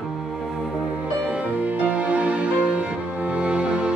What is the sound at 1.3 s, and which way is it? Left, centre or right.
Music, right.